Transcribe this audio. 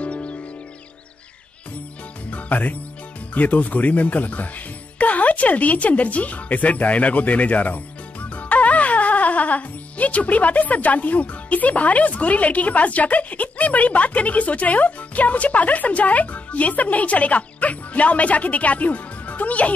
अरे ये तो उस गोरी मैम का लगता है। कहाँ चल दिए चंद्र जी? इसे डायना को देने जा रहा हूँ। ये चुपड़ी बातें सब जानती हूँ। इसी बहाने उस गोरी लड़की के पास जाकर इतनी बड़ी बात करने की सोच रहे हो? क्या मुझे पागल समझा है? ये सब नहीं चलेगा। लाओ मैं जाके देके आती हूँ, तुम यहीं।